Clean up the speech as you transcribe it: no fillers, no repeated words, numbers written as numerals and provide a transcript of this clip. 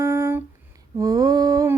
ఓం.